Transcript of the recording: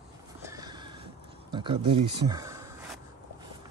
Na, ką darysi?